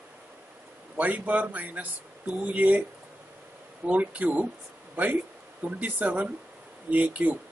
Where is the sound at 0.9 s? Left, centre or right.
Right.